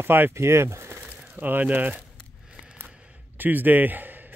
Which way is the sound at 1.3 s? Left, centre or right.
Right.